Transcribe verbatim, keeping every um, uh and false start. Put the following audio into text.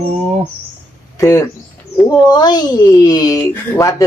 ถือโอ้ยวัด